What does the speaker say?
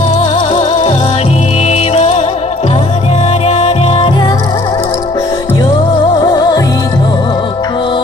りはありゃりゃりゃりゃよいとこ。